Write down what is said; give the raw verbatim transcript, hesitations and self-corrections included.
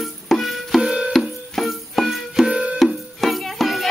(no speech)